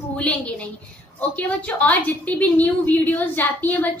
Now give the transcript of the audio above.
भूलेंगे नहीं। ओके बच्चों, और जितनी भी न्यू वीडियोस जाती हैं बच्चों।